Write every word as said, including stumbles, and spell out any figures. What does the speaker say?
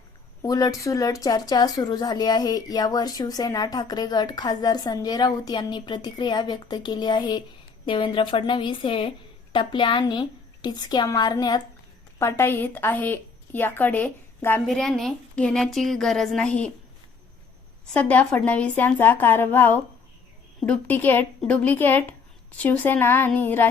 उलटसुलट चर्चा सुरू झाली आहे. यावर शिवसेना ठाकरे गट खासदार संजय राऊत यांनी प्रतिक्रिया व्यक्त केली आहे. देवेंद्र फडणवीस हे टपल्या आणि टिचक्या मारण्यात पटाईत आहे. याकडे गांभीर्याने घेण्याची गरज नाही. सध्या फडणवीस यांचा कारभार डुप्लिकेट डुप्लिकेट शिवसेना आणि.